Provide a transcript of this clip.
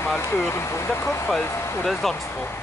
Mal irgendwo in der Kurpfalz oder sonst wo.